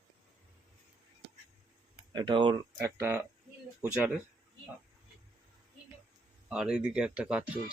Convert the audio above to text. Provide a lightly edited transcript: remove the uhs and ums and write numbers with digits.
এটা ওর একটা প্রচারের, আর এইদিকে একটা কাজ চলছে।